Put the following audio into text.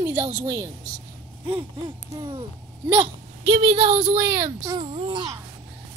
Give me those wings. No, give me those wings. No.